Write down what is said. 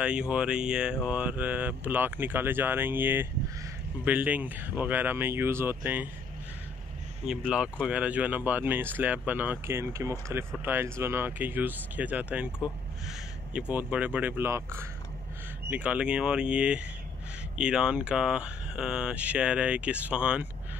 हो रही है और ब्लॉक निकाले जा रहे हैं। ये बिल्डिंग वगैरह में यूज़ होते हैं ये ब्लॉक वगैरह जो है ना, बाद में स्लैब बना के इनकी मुख्तलिफ टाइल्स बना के यूज़ किया जाता है इनको। ये बहुत बड़े बड़े ब्लॉक निकाले गए हैं। और ये ईरान का शहर है एक इस्फ़हान।